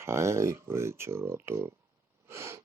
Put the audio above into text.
ছায়ায় হয়েছ রত।